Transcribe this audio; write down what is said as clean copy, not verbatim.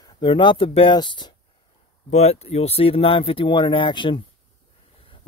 They're not the best, but you'll see the 951 in action.